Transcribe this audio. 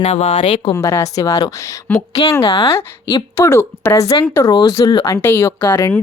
వారే కుంభరాశి వారు. ముఖ్యంగా ఇప్పుడు ప్రజెంట్ రోజుల్లో అంటే ఈ యొక్క